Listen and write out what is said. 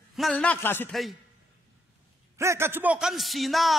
Hngalnak tla si thei. Hrekkhat cu maw kan sinak.